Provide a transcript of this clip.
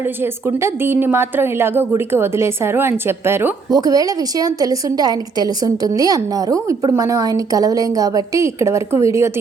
చేసుకుంటే దీన్ని మాత్రం ఇలాగ గుడికి వదిలేశారు అని చెప్పారు. ఒకవేళ విషయం తెలుసుంటే ఆయనకి తెలుసుంటుంది అన్నారు. ఇప్పుడు మనం ఆయన్ని కలవలేం కాబట్టి ఇక్కడ వరకు వీడియో.